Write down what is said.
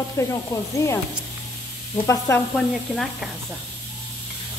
O feijão cozinha, vou passar um paninho aqui na casa.